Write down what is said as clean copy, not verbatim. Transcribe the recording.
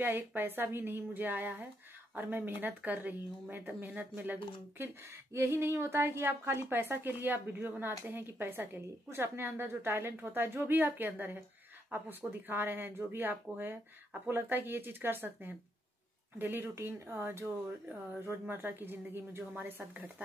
एक पैसा भी नहीं मुझे आया है और मैं मेहनत कर रही हूँ, मैं तो मेहनत में लगी हूँ। फिर यही नहीं होता है कि आप खाली पैसा के लिए आप वीडियो बनाते हैं कि पैसा के लिए, कुछ अपने अंदर जो टैलेंट होता है, जो भी आपके अंदर है आप उसको दिखा रहे हैं, जो भी आपको है, आपको लगता है कि ये चीज़ कर सकते हैं। डेली रूटीन जो रोज़मर्रा की ज़िंदगी में जो हमारे साथ घटता।